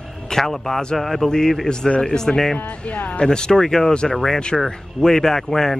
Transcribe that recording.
Calabaza, I believe, is the name. That, yeah. And the story goes that a rancher way back when